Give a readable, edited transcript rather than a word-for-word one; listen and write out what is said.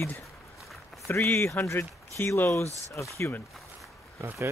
300 kilos of human. Okay.